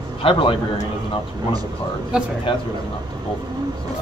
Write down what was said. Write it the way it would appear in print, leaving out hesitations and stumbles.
Hyper Librarian is enough to one of the cards. That's fair. Tezzeret is enough to both of them. So.